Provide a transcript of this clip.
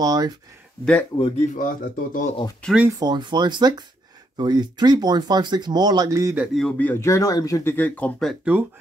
That will give us a total of 3.56. So it's 3.56 more likely that it will be a general admission ticket compared to